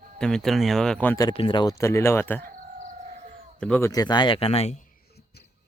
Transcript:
तर मित्रांनो, हे बघा, कोणतरी पिंजरा उचललेला होता. तर बघू त्यात आहे का नाही.